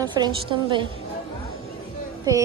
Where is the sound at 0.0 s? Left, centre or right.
Centre.